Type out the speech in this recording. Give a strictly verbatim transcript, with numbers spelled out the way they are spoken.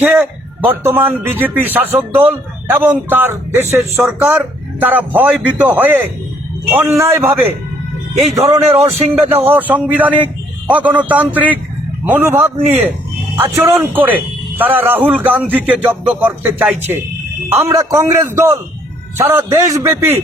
বর্তমান বিজেপি শাসক দল এবং তার দেশের সরকার, তারা ভয়ভীত হয়ে অন্যায়ভাবে এই ধরনের অসংবিধানিক, অসংবিধানিক, অগণতান্ত্রিক মনোভাব নিয়ে আচরণ করে তারা রাহুল গান্ধীকে জব্দ করতে চাইছে। আমরা কংগ্রেস দল সারা দেশব্যাপী।